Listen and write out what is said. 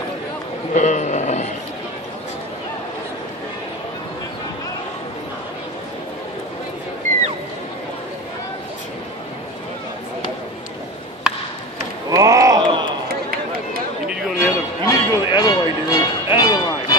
Oh! You need to go to the other. You need to go the other way, dude. Out of the line.